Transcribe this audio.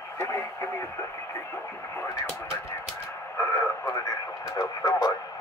Give me a second, keep going before I deal with you. I'm going to do something else. Stand by.